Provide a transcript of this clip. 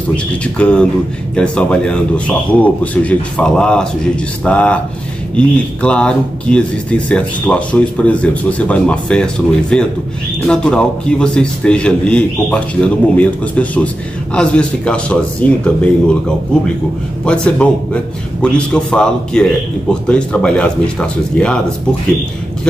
Estão te criticando, que elas estão avaliando a sua roupa, o seu jeito de falar, o seu jeito de estar. E claro que existem certas situações, por exemplo, se você vai numa festa, num evento, é natural que você esteja ali compartilhando um momento com as pessoas. Às vezes ficar sozinho também no local público pode ser bom, né? Por isso que eu falo que é importante trabalhar as meditações guiadas, porque o que